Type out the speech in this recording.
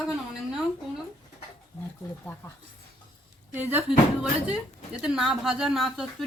অনেক নাও কোনো। নারকেলের টাকা। এই যা খিচুড়ি করেছি, এতে না ভাজা না চচ্চড়ি।